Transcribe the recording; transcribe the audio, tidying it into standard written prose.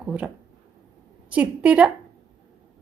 కూర. ചിത്തിര.